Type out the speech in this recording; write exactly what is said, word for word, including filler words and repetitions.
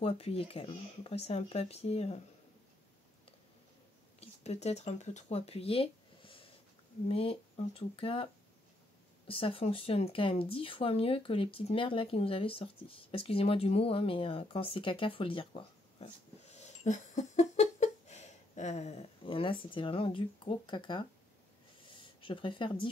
Appuyé quand même. Après, c'est un papier euh, qui peut être un peu trop appuyé, mais en tout cas, ça fonctionne quand même dix fois mieux que les petites merdes là qui nous avaient sorties. Excusez-moi du mot, hein, mais euh, quand c'est caca, faut le dire, quoi. Euh, il y en a, c'était vraiment du gros caca. Je préfère dix